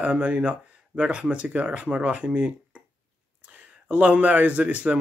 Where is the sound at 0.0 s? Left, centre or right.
Right.